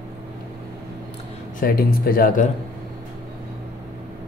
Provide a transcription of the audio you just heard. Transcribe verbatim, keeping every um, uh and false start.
Settings पे जाकर।